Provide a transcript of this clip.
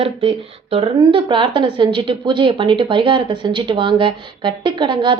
தொடர்ந்து பிரார்த்தனை செஞ்சுட்டு பூஜையை பண்ணிட்டு பரிகாரத்தை செஞ்சுட்டு வாங்க. கட்டுக்கடங்காத.